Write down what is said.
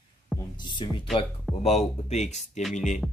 Mon petit semi-truck au bas EPX terminé.